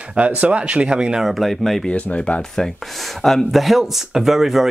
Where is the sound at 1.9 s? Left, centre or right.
Left.